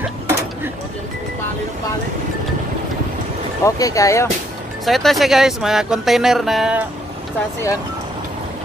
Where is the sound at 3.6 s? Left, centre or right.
Centre.